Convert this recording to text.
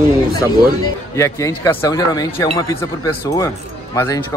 O sabor. E aqui a indicação geralmente é uma pizza por pessoa, mas a gente